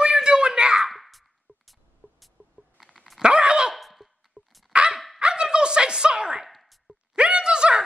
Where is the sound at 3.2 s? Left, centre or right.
Right.